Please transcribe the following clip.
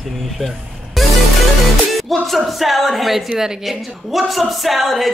Tanisha. What's up, salad heads? Wait, do that again. What's up, salad heads?